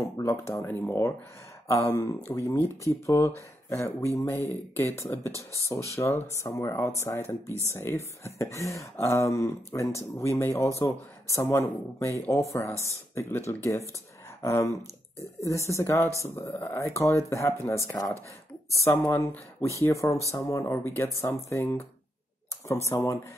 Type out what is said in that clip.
Lockdown anymore. We meet people, we may get a bit social somewhere outside and be safe. And we may also, someone may offer us a little gift. This is a card, I call it the happiness card. Someone, we hear from someone or we get something from someone.